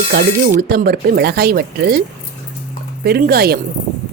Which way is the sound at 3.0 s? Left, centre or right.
Right.